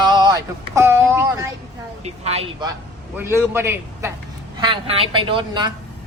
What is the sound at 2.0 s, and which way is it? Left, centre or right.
Speech, centre.